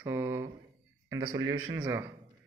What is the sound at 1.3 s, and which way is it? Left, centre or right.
Speech, right.